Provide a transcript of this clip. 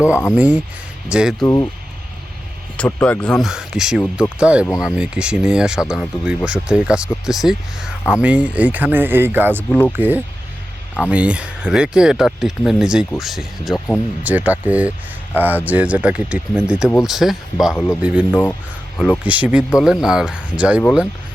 আমি যেহেতু ছোট্ট একজন কৃষি উদ্যোক্তা এবং আমি কৃষি নিয়ে সাধারণত 2 বছর থেকে কাজ করতেছি, আমি এইখানে এই গাছগুলোকে আমি রেখে এটার ট্রিটমেন্ট নিজেই করছি। যখন যেটাকে ট্রিটমেন্ট দিতে বলছে বা হলো বিভিন্ন হলো কৃষিবিদ বলেন আর যাই বলেন,